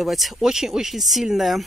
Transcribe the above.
Очень-очень сильная.